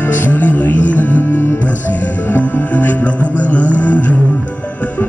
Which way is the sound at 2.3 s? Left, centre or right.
Left.